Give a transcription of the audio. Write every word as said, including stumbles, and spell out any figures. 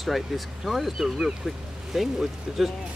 This, can I just do a real quick thing with just.